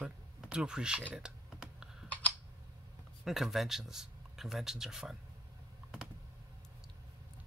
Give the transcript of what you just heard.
But do appreciate it. And conventions. Conventions are fun.